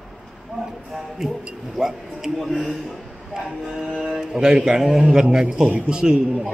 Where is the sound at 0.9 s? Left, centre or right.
Centre.